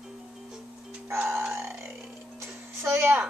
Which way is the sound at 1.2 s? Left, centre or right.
Right.